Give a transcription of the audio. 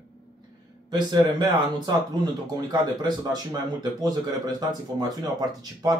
PSRM a anunțat luni într-un comunicat de presă, dar și mai multe poze, că reprezentanții formațiunii au participat